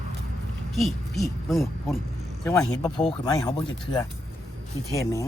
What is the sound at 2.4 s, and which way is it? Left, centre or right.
Speech, centre.